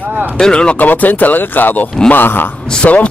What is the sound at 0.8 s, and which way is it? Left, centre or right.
A man's voice, left.